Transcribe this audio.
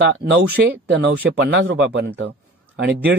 900 ते 950 रुपयापर्यंत आणि 150.